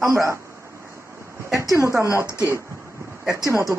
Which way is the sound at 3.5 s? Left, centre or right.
Right.